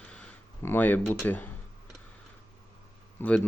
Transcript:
Має бути видно.